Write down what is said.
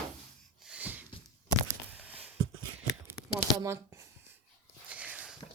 Matematik.